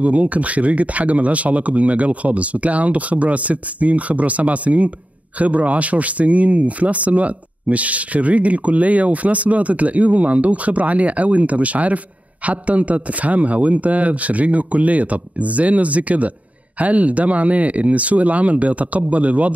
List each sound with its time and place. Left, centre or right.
0.0 s speech: right